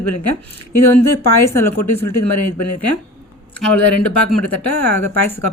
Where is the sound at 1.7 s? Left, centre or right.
Left.